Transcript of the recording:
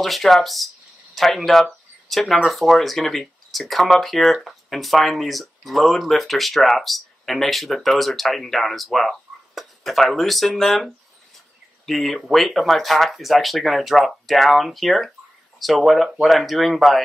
Straps tightened up. Tip number 4 is going to be to come up here and find these LoadLifter straps and make sure that those are tightened down as well. If I loosen them, the weight of my pack is actually going to drop down here. So what I'm doing by